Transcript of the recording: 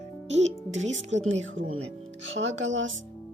І дві складних руни – Хагалас.